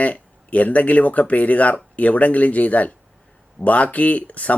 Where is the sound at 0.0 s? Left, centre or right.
Left.